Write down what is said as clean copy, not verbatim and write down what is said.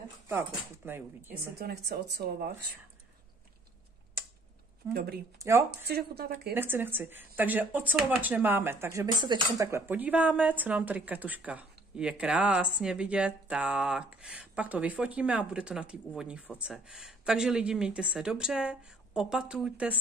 Tak ochutnej, uvidíme. Jestli to nechce odsolovač. Dobrý. Jo? Chceš ochutnat taky? Nechci, nechci. Takže odsolovač nemáme, takže my se teď takhle podíváme, co nám tady Katuška je krásně vidět, tak. Pak to vyfotíme a bude to na té úvodní fotce. Takže lidi, mějte se dobře, opatrujte.